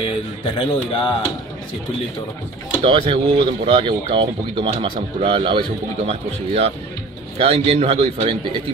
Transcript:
El terreno dirá si estoy listo o no. A veces hubo temporada que buscabas un poquito más de masa muscular, a veces un poquito más de explosividad. Cada invierno es algo diferente. Este